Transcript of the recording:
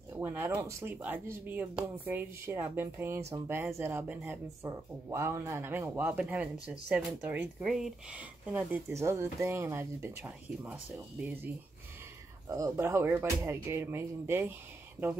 When I don't sleep, I just be up doing crazy shit. I've been painting some Vans that I've been having for a while now. And I mean, a while. I've been having them since 7th or 8th grade. Then I did this other thing, and I just been trying to keep myself busy. But I hope everybody had a great, amazing day. Don't